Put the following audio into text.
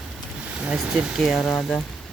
Настільки я рада.